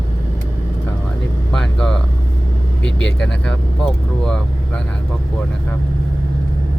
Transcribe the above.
อันนี้บ้านก็ เบียดเบียดกันนะครับ พ่อครัวร้านอาหารพ่อครัวนะครับ